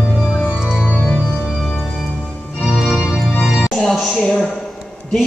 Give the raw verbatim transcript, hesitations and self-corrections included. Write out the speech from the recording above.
Now share.